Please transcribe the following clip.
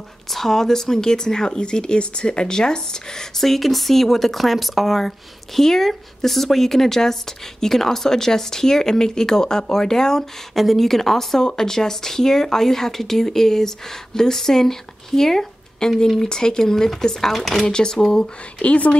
Tall this one gets and how easy it is to adjust. So you can see where the clamps are here. This is where you can adjust. You can also adjust here and make it go up or down, and then you can also adjust here. All you have to do is loosen here, and then you take and lift this out, and it just will easily.